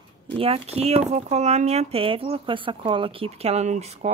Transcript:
E aqui eu vou colar minha pérola com essa cola aqui, porque ela não descola.